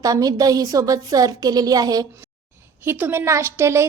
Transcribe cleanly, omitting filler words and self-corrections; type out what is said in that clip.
मी दहीसोबत सर्व केलेली आहे. ही तुम्ही नाश्त्यालाही.